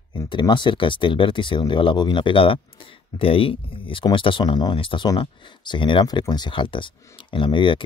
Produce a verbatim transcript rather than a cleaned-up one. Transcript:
Entre más cerca esté el vértice donde va la bobina pegada, de ahí es como esta zona, ¿no? En esta zona se generan frecuencias altas. En la medida que